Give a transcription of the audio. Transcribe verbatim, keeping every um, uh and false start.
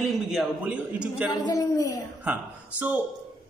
भी गया, बोलिए यूट्यूब चैनल। दार्जिलिंग भी गया। हाँ, सो।